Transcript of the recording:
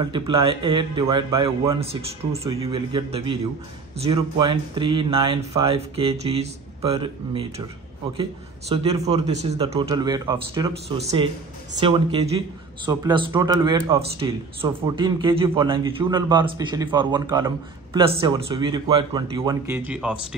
Multiply 8 divided by 162, so you will get the value 0.395 kgs per meter. Okay, so therefore this is the total weight of stirrup. So say 7 kg, so plus total weight of steel, so 14 kg for longitudinal bar, especially for one column, plus 7, so we require 21 kg of steel.